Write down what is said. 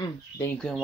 Then you couldn't.